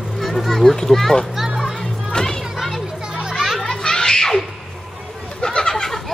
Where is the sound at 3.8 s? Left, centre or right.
Left.